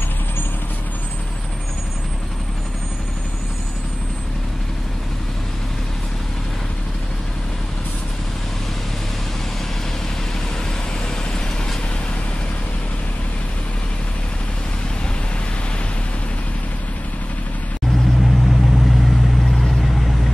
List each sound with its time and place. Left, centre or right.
17.9 s vehicle: centre